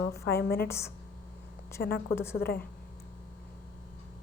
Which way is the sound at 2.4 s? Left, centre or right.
Left.